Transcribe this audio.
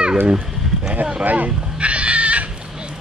Raye.